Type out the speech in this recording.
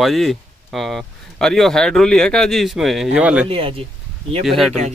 जी हाँ, अरे ये हाइड्रोली है क्या जी इसमें? ये वाले है जी, ये हाइड्रोली।